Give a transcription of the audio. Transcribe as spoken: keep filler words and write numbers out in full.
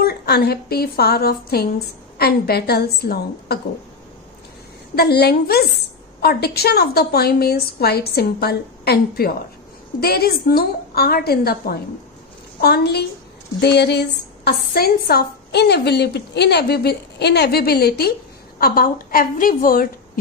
Unhappy far off things and battles long ago. The language or diction of the poem is quite simple and pure. There is no art in the poem. Only there is a sense of inevitability about every word.